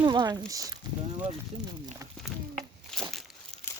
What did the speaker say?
Mu varmış? Bir tane varmış değil mi oğlum burada?